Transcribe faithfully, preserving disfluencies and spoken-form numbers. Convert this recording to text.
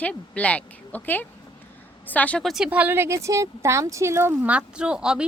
Black. ওকে, so আশা করছি ভালো লেগেছে। দাম ছিল মাত্র অবি।